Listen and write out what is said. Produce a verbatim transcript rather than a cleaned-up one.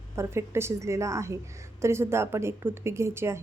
Perfect शिजलेला आहे. तरीसुद्धा आपण एक टूथपिक घ्यायची आहे.